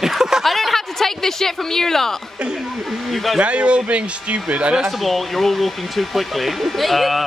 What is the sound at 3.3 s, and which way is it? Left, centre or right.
A man's voice, right.